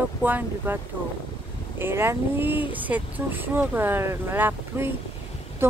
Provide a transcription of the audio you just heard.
Coin du bateau. Et la nuit, c'est toujours la pluie.